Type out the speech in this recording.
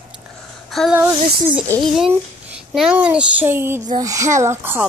Hello, this is Aiden. Now I'm going to show you the helicopter.